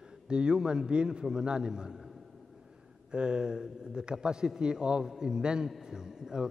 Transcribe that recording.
The human being from an animal, the capacity of invention,